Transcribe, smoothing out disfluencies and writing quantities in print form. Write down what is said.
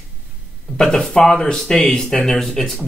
But the father stays, then it's